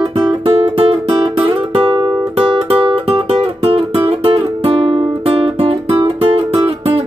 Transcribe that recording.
(no speech)